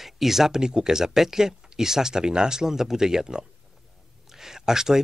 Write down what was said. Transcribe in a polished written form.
I zapni kuke za petlje i sastavi naslon da bude jedno. A što je